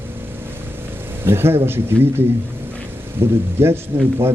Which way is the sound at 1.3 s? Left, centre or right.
Right.